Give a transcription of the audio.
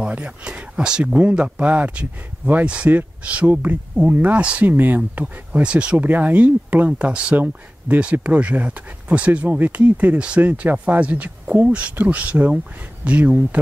A segunda parte vai ser sobre o nascimento, vai ser sobre a implantação desse projeto. Vocês vão ver que interessante a fase de construção de um trabalho.